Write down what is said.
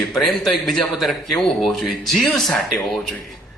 પ્રેમ તો એકબીજા પ્રત્યે કેવો હોવો જોઈએ? જીવ સાથે હોવો જોઈએ.